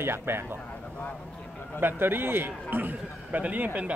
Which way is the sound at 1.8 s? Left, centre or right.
Right.